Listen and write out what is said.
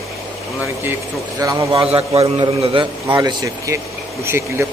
Bunların keyfi çok güzel ama bazı akvaryumlarında da maalesef ki bu şekilde.